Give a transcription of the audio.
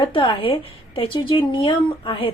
आहे त्याचे जे नियम आहेत.